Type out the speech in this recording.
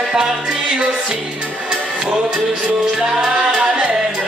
Partie aussi, faut toujours je la ramène.